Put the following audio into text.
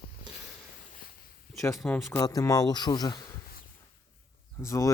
Чесно вам сказати, мало що вже залишилося.